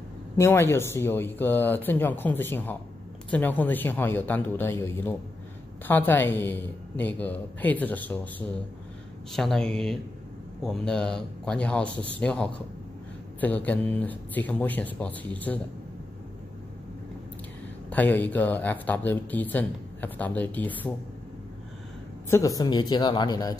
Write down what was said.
另外就是有一个正转控制信号，正转控制信号有单独的有一路，它在那个配置的时候是相当于我们的管卡号是16号口，这个跟 ZK Motion 是保持一致的。它有一个 FWD 正、FWD 负，这个分别接到哪里呢？